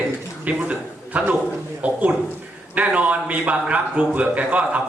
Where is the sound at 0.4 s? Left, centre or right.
Right.